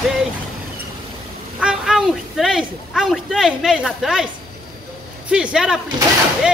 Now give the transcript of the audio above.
Vez. Há uns 3 meses atrás, fizeram a primeira vez.